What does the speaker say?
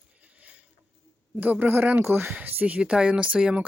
Доброго ранку, всіх вітаю на своєму